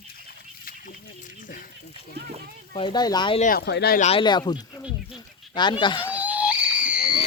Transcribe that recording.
ข่อยได้หลายแล้วข่อยได้หลายแล้วพุ่น การกะ